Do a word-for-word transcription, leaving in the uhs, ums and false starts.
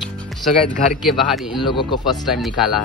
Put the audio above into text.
So guys घर के बाहर इन लोगों को फर्स्ट टाइम निकाला।